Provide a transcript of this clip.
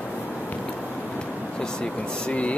Just so you can see.